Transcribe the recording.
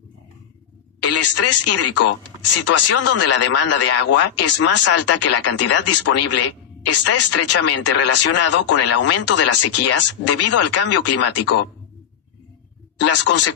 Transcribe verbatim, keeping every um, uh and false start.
El estrés hídrico, situación donde la demanda de agua es más alta que la cantidad disponible, está estrechamente relacionado con el aumento de las sequías debido al cambio climático. Las consecuencias.